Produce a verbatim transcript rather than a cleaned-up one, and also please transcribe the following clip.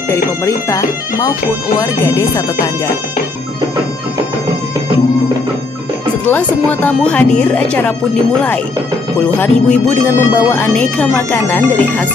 Dari pemerintah maupun warga desa tetangga. Setelah semua tamu hadir, acara pun dimulai. Puluhan ibu-ibu dengan membawa aneka makanan dari hasil